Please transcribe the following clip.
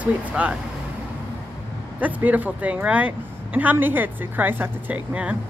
Sweet spot. That's a beautiful thing, right? And how many hits did Christ have to take, man?